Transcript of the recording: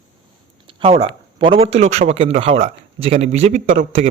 হাওড়া। পরবর্তী লোকসভা কেন্দ্র হাওড়া, যেখানে বিজেপির তরফ থেকে।